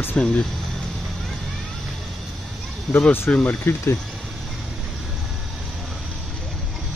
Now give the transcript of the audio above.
دی، ډبل سټوري مارکیټ دی.